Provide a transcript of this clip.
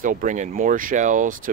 They'll bring in more shells to